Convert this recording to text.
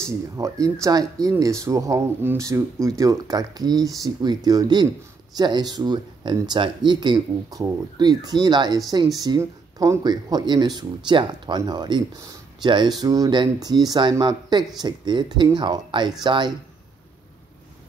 是予𪜶知𪜶的事奉毋是为著家己，是为著恁。这个事现在已经有靠对天来的圣神，通过福音的使者传予恁。这个事连天使嘛迫切伫等候爱知。